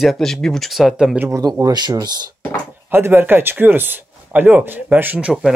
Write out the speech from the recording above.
Yaklaşık 1,5 saatten beri burada uğraşıyoruz. Hadi Berkay, çıkıyoruz. Alo, ben şunu çok merak